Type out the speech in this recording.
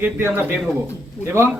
Gate দিয়ে আমরা বের হব এবং।